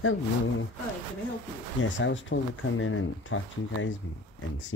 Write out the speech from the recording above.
Hello. Hi, can I help you? Yes, I was told to come in and talk to you guys and see.